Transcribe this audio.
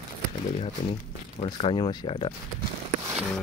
Coba lihat ini, skalnya masih ada.